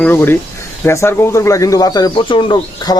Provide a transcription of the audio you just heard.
সংগ্রহ করি। রেসার কবুতরগুলো কিন্তু বাচ্চাদের প্রচন্ড খাবার।